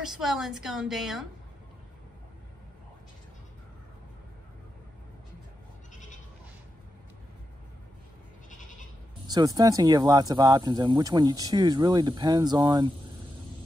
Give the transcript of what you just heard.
Her swelling's gone down. So with fencing, you have lots of options, and which one you choose really depends on